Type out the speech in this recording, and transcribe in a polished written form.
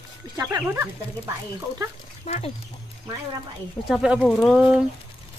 Wis capek apa? Diterke Pak E. Kok udah? Mae. Mae ora Pak E. Wis capek apa urung?